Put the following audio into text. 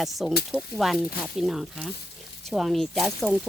ส่งทุกวันค่ะพี่น้องคะ ช่วงนี้จะส่ง